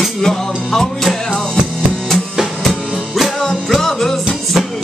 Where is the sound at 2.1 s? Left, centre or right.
Centre.